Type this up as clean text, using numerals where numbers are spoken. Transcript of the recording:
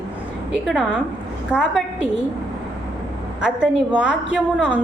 ఇక్కడ కాబట్టి అతని వాక్యమును.